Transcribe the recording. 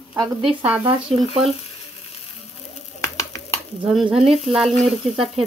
अगदी साधा सिंपल झणझणीत लाल मिरचीचा ठेचा.